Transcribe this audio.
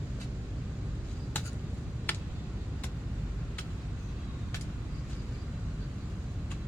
(no speech)